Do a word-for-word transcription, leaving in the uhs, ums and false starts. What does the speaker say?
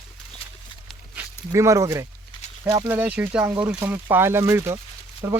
बिमार वगैरे आहे, हे आपल्याला या शेळीच्या अंगावरून समज पाहायला मिळतं. तर बघा.